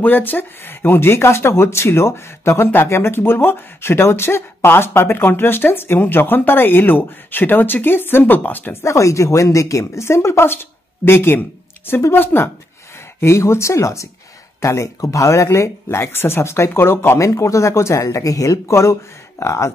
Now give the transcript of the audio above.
বোঝাচ্ছে, এবং যেই কাজটা হচ্ছিল তখন তাকে আমরা কি বলবো? সেটা হচ্ছে past perfect continuous tense. এবং যখন তারা এলো সেটা হচ্ছে কি? Simple past tense. দেখো, এই যে when they came, simple past, they came, simple past না? এই হচ্ছে লজিক। তাহলে খুব ভালো লাগলে লাইক, সাবস্ক্রাইব করো, কমেন্ট করতে থাকো, চ্যানেলটাকে হেল্প করো।